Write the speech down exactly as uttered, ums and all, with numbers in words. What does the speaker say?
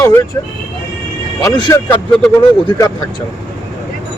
হয়েছে, মানুষের কার্যত কোনো অধিকার থাকছে না।